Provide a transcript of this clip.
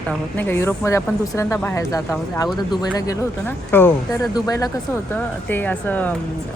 आहोत नाही का, युरोपमध्ये आपण दुसऱ्यांदा बाहेर जात आहोत. अगोदर दुबईला गेलो होतो ना. हो. तर दुबईला कसं होतं ते असं.